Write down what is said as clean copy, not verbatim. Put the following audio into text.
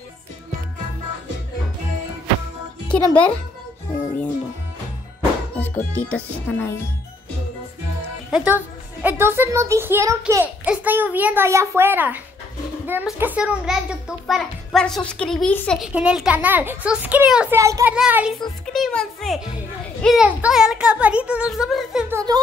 ¿Quieren ver? Está lloviendo. Las gotitas están ahí. Entonces nos dijeron que está lloviendo allá afuera. Tenemos que hacer un gran YouTube para suscribirse en el canal. Suscríbanse al canal y suscríbanse. Y les doy a la campanita del.